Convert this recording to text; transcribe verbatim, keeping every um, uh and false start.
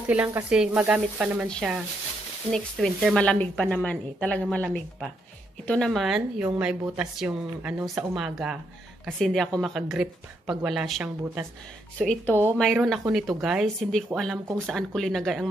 Okay lang kasi magamit pa naman siya next winter. Malamig pa naman eh. Talaga malamig pa. Ito naman, yung may butas yung ano sa umaga. Kasi hindi ako makagrip pag wala siyang butas. So ito, mayroon ako nito guys. Hindi ko alam kung saan ko linagay ang